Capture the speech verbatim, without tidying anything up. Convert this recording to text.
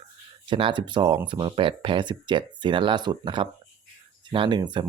ชนะ สิบสอง เสมอ แปด แพ้ สิบเจ็ด สี่นัดล่าสุดนะครับ ชนะ หนึ่งเสม